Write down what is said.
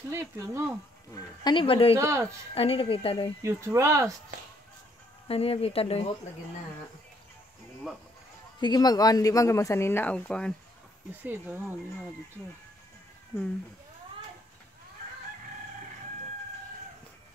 Sleep, you know. Ani ba doy? Touch. Ani dapita doy? You trust. Ani dapita doy? Buhok lagi na. Sige mag-on, di man magsanina og kuan. You see, the one, you know, the two.